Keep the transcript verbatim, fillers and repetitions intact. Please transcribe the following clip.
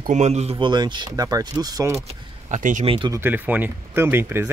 Comandos do volante da parte do som, atendimento do telefone também presente.